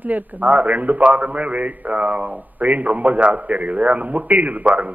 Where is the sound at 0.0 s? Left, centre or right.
Right.